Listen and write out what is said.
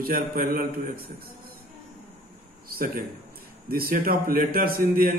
Which are parallel to x-axis. Second, the set of letters in the